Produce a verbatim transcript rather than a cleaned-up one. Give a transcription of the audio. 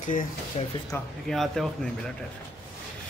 इसलिए ट्रैफिक था, लेकिन आते वक्त नहीं मिला ट्रैफिक।